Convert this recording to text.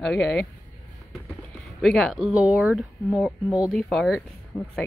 Okay. We got Lord Moldy Farts. Looks like